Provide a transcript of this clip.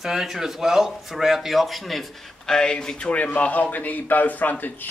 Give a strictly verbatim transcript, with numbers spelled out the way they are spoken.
Furniture as well throughout the auction is a Victorian mahogany bow-fronted.